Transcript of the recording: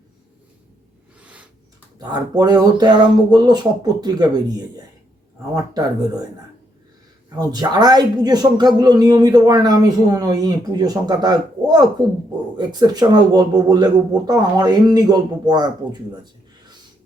তারপরে হতে আরম্ভ করলো সব পত্রিকা বেরিয়ে যায়, আমারটা আর বেরোয় না। এখন যারা এই পুজো সংখ্যাগুলো নিয়মিত পড়ে না, আমি শুনুন ওই পুজো সংখ্যা তা ও খুব এক্সেপশনাল গল্প বললে খুব পড়তাম, আমার এমনি গল্প পড়ার প্রচুর আছে।